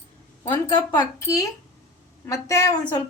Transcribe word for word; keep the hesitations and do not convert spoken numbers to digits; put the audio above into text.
ಒಂದು ಕಪ್ ಅಕ್ಕಿ ಮತ್ತು ಒಂದು ಸ್ವಲ್ಪ.